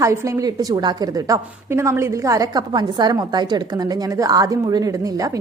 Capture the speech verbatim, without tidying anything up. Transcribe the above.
High ഫ്ലെയിമിൽ ഇട്ട് ചൂടാക്കരുത് കേട്ടോ. പിന്നെ നമ്മൾ ഇതിൽ അര കപ്പ് പഞ്ചസാര മൊത്തമായിട്ട് എടുക്കുന്നുണ്ട്. ഞാനിത് ആദ്യം മുഴുവൻ ഇടുന്നില്ല.